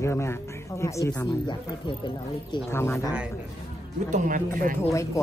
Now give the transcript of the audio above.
เยอะไหมอ่ะ เพราะว่า FC ทำมา อยากให้เธอเป็นน้องลิเก ทำมาได้ อุ๊ยตรงมัด เอาเบอร์โทรไว้ก่อน